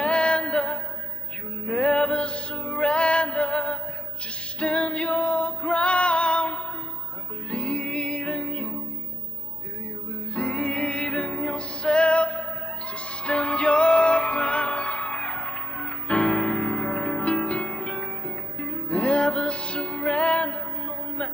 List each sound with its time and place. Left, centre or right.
0.0 s music: left
10.3 s music: left